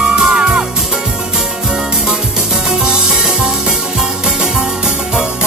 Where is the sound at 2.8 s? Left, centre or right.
Centre.